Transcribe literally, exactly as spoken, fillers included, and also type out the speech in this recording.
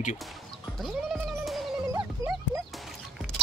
You.